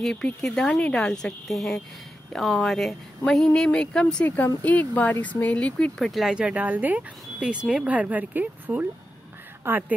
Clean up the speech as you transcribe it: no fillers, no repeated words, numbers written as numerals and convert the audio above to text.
DAP के दाने डाल सकते हैं और महीने में कम से कम एक बार इसमें लिक्विड फर्टिलाइज़र डाल दें तो इसमें भर भर के फूल आते।